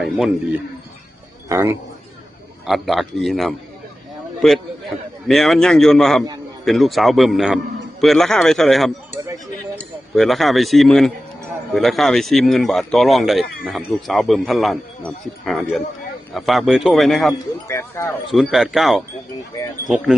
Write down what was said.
ม่นดี หางอัดดากดีนะครับ เปิด แม่มันยังโยนบ่ครับ เป็นลูกสาวเบิ่มนะครับ เปิดราคาไปเท่าไหร่ครับ เปิดราคาไป 40,000 เปิดราคาไป 40,000 บาท ต่อรองได้นะครับ ลูกสาวเบิ่มพันล้านนะครับ 15 เดือน ฝากเบอร์โทรไว้นะครับ 089 089 618 61